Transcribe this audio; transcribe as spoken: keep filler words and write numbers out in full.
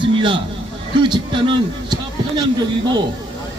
있습니다. 그 집단은 편향적이고.